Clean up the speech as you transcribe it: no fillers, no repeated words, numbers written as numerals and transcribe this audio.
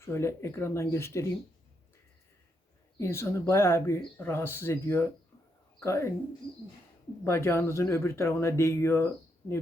Şöyle ekrandan göstereyim. İnsanı bayağı bir rahatsız ediyor. Bacağınızın öbür tarafına değiyor. Ne